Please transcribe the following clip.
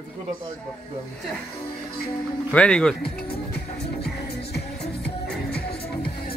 Very good.